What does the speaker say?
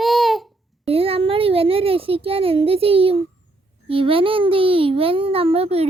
ഇനി നമ്മൾ ഇവനെ രക്ഷിക്കാൻ എന്ത് ചെയ്യും? ഇവൻ എന്ത് ചെയ്യും? ഇവൻ നമ്മൾ.